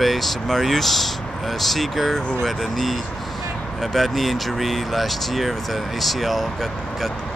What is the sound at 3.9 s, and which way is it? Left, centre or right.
Speech, centre.